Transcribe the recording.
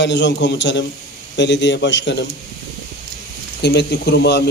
Garnizon Komutanım, Belediye Başkanım, kıymetli kurum.